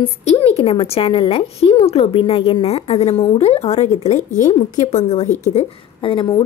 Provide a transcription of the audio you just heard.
இன்றைக்கி நம்ம சேனலில் ஹீமோகுளோபின்னா என்ன, அது நம்ம உடல் ஆரோக்கியத்தில் ஏன் முக்கிய பங்கு வகிக்குது, அது நம்ம